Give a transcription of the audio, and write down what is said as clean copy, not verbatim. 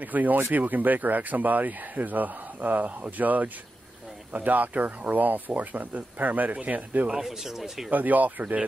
Technically, the only people who can Baker Act somebody is a judge, a doctor, or law enforcement. The paramedics can't do it. The officer was here. Oh, the officer did.